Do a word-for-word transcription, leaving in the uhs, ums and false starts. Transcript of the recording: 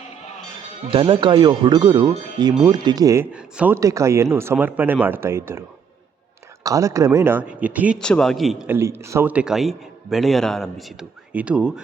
ದನ ಕಾಯುವ ಹುಡುಗರು ಈ ಮೂರ್ತಿಗೆ ಸೌತೆಕಾಯಿಯನ್ನು ಸಮರ್ಪಣೆ ಮಾಡ್ತಾ ಇದ್ದರು. ಕಾಲಕ್ರಮೇಣ ಯಥೇಚ್ಛವಾಗಿ ಅಲ್ಲಿ ಸೌತೆಕಾಯಿ ಬೆಳೆಯಲಾರಂಭಿಸಿತು. ಇದು.